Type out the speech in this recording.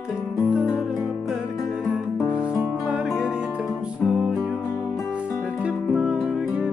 Intera, perché Margherita è un sogno, perché Margherita.